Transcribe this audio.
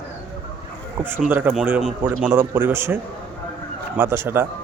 খুব সুন্দর একটা মনোরম পরিবেশে মাদ্রাসাটা।